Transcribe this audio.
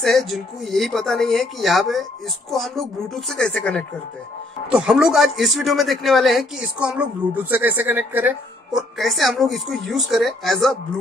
हैं जिनको यही पता नहीं है कि यहाँ पे इसको हम लोग ब्लूटूथ से कैसे कनेक्ट करते हैं। तो हम लोग आज इस वीडियो में देखने वाले हैं कि इसको हम लोग ब्लूटूथ से कैसे कनेक्ट करें और कैसे हम लोग इसको यूज करें एज अ।